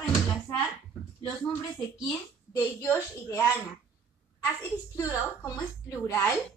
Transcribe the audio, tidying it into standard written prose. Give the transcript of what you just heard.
Reemplazar los nombres de quién? De Josh y de Anna. As it is plural, como es plural,